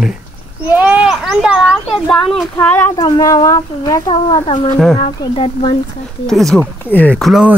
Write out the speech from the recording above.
ये अंदर आके दाने खा रहा था, मैं वहाँ पे बैठा हुआ था, मैंने आके दर बंद कर दिया। तो इसको खुला हुआ।